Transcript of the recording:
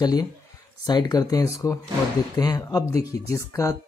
चलिए साइड करते हैं इसको और देखते हैं। अब देखिए जिसका